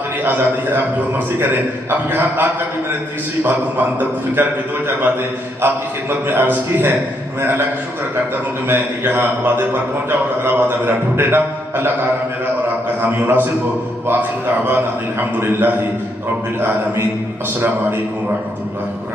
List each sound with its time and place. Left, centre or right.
0.2 s a man's voice: right
8.6 s a man's voice: right
13.0 s a man's voice: right
14.7 s a man's voice: right
16.6 s a man's voice: right